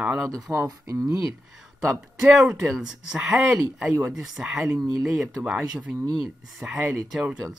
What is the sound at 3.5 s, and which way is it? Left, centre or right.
Speech, centre.